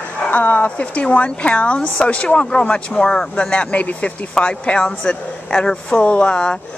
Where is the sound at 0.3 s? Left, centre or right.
Left.